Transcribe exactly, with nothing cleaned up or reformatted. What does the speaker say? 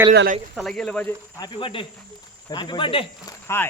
झालाय, चला गेलं पाहिजे. Happy birthday, happy birthday, hi.